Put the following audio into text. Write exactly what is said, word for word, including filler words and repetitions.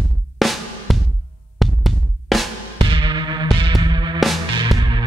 (no speech)